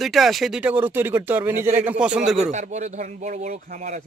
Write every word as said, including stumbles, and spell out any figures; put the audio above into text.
দুইটা সেই দুইটা গরু তৈরি করতে পারবে নিজের একদম পছন্দের গরু। তারপরে ধরেন বড় বড় খামার আছে।